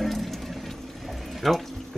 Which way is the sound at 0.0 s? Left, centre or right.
Centre.